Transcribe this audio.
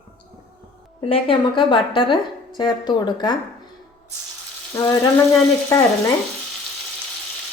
ഇതിലേക്ക് നമുക്ക് ബട്ടർ ചേർത്ത് കൊടുക്കാം. ഒരെണ്ണം ഞാൻ ഇട്ടായിരുന്നേ.